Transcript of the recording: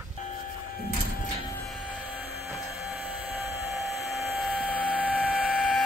(no speech)